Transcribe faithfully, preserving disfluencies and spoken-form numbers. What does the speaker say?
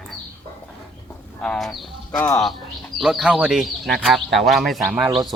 อ่าก็ รถเข้าพอดีนะครับ แต่ว่าไม่สามารถรถ